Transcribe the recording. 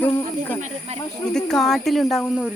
ഇത് കാട്ടിലുണ്ടാകുന്ന ഒരു